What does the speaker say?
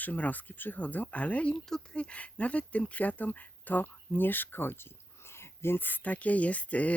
Przymrozki przychodzą, ale im tutaj, nawet tym kwiatom to nie szkodzi. Więc takie jest.